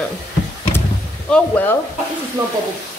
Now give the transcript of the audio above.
Oh well, this is not bubble.